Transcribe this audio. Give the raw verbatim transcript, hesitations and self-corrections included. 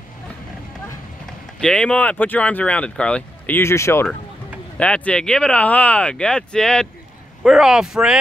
Game on. Put your arms around it, Carly. Use your shoulder. That's it. Give it a hug. That's it. We're all friends.